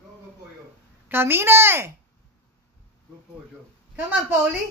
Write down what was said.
Go, Pollo. Camine! Go, Pollo. Come on, Poli.